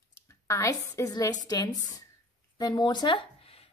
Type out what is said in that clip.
Ice is less dense than water.